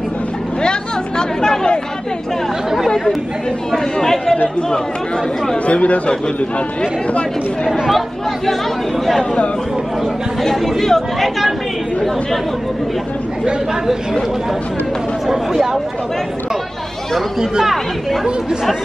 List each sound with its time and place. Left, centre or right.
0.6 s chatter: left
3.7 s speech: centre
5.7 s speech: left
7.7 s speech: centre
10.5 s speech: centre
15.2 s speech: centre